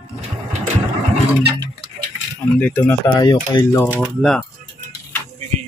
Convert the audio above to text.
Andito na tayo kay Lola.